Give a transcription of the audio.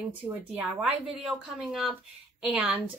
To a DIY video coming up and